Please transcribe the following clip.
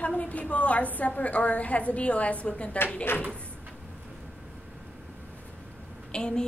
How many people are separate or has a DOS within 30 days? Any